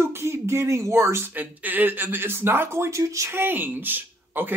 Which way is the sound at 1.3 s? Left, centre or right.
Right.